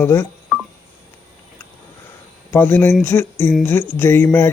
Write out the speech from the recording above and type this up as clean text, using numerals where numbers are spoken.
15 inch ജെയ്മാക്സ്.